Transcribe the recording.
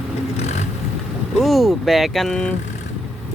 อู้แบกกัน